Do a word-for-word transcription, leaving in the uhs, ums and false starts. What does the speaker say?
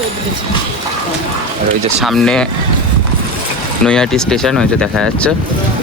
আর ওই যে সামনে নৈহাটি স্টেশন, ওই যে দেখা যাচ্ছে।